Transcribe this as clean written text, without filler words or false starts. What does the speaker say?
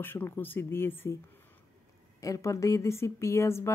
রসুন কুচি দিয়েছি। এরপর দিয়ে দিছি পেঁয়াজ।